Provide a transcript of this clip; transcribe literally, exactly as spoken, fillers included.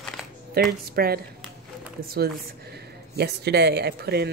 Third spread. This was yesterday. I put in